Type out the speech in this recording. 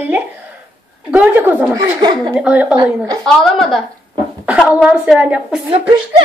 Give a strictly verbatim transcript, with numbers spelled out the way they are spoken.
Görecek o zaman kışkırtmanın alayını. Ağlama da. Allah'ını seven yapmasın. Yapıştı.